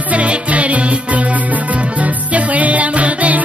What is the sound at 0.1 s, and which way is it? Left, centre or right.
Music, right.